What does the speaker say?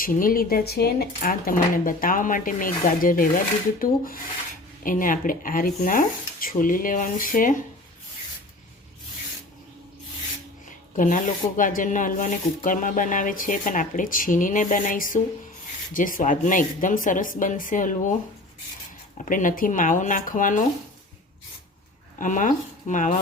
છીની લીધા છે અને આ તમને બતાવવા માટે મેં એક ગાજર રહેવા દીધું હતું. એને આપણે આ રીતના છોલી લેવાનું છે. ઘણા લોકો ગાજરના હલવાને કુકરમાં બનાવે છે, પણ આપણે છીનીને બનાવીશું, જે સ્વાદમાં એકદમ સરસ બનશે હલવો. આપણે નથી માવો નાખવાનો આમાં, માવા.